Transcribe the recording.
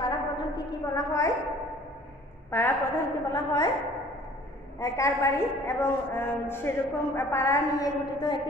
পাড়া প্রধানকে কি বলা হয়? পাড়া প্রধানকে বলা হয় কারবারি। এবং সেরকম পাড়া নিয়ে গঠিত একটি।